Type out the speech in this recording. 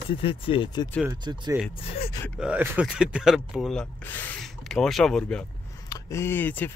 Hai, fute-te-ar pula. Cam așa vorbea. Ei, ce.